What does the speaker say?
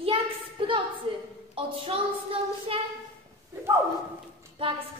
Jak z procy otrząsnął się, parsknął.